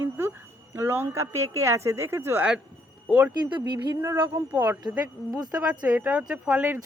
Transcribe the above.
কিন্তু লঙ্কা পেকে আছে, দেখেছো? আর ওর কিন্তু বিভিন্ন রকম পট, বুঝতে পারছো? এটা হচ্ছে ফলের।